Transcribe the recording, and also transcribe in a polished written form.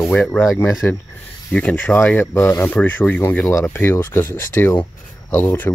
The wet rag method, you can try it, but I'm pretty sure you're going to get a lot of peels because it's still a little too